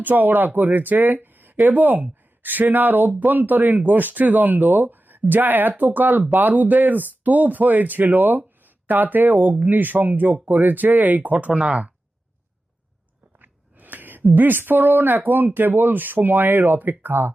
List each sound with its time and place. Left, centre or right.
0.0 s speech: right
11.5 s speech: right
13.4 s speech: right